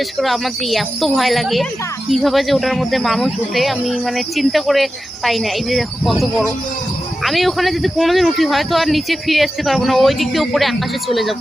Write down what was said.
বিশেষ করে আমার যে এত ভয় লাগে, কীভাবে যে ওটার মধ্যে মানুষ ওঠে আমি মানে চিন্তা করে পাই না। এই যে দেখো কত বড়, আমি ওখানে যদি কোনোদিন উঠি হয়তো আর নিচে ফিরে আসতে পারবো না, ওই দিক দিয়ে উপরে আকাশে চলে যাবো।